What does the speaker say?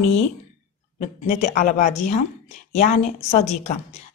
Amie بتنطق على بعضيها يعني صديقة.